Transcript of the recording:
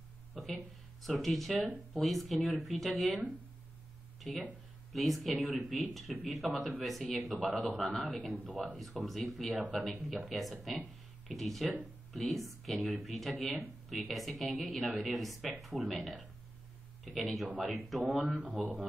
Okay, so teacher, please can you repeat again? ठीक है, please can you repeat. Repeat का मतलब वैसे ही एक दोबारा दोहराना, लेकिन इसको मजीद क्लियर अप करने के लिए आप कह सकते हैं कि teacher, please can you repeat again. तो ये कैसे कहेंगे? In a very respectful manner. ठीक है, नहीं जो हमारी टोन।